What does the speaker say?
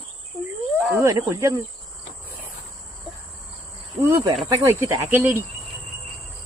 ഓ, എന്നെ കൊല്ലങ്ങ്. പിറത്തൊക്കെ വെച്ച് തേക്കല്ലേടി.